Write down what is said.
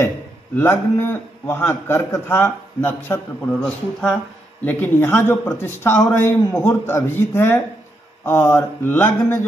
लग्न वहाँ कर्क था, नक्षत्र पुनर्वसु था, लेकिन यहाँ जो प्रतिष्ठा हो रही मुहूर्त अभिजीत है और लग्न जो।